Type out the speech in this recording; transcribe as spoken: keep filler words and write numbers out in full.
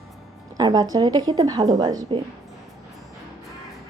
আর বাচ্চারা এটা খেতে ভালোবাসবে।